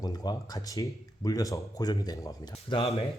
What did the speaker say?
부분과 같이 물려서 고정이 되는 겁니다. 그 다음에